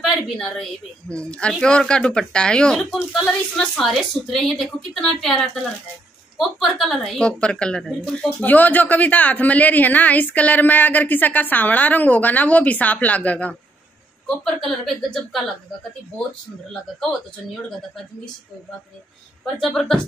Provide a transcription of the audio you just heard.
पैर भी ना रहे बे। और प्योर का दुपट्टा है यो। बिल्कुल कलर इसमें सारे सुथरे हैं, देखो कितना प्यारा कलर है, कॉपर कलर है, कॉपर कलर है। यो जो कविता हाथ में ले रही है ना, इस कलर में अगर किसी का सांवला रंग होगा ना वो भी साफ लगेगा। कॉपर कलर पे गजब का लगेगा, कति बहुत सुंदर लगेगा। कहो तो चुन्नी ओढ़ दिखा दूंगी, इसी कोई बात नहीं, पर जबरदस्त।